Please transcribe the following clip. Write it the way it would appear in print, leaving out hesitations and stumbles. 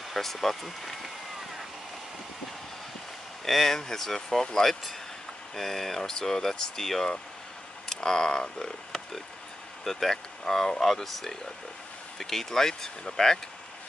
Press the button, and has a fog light, and also that's the deck. I'll just say the gate light in the back.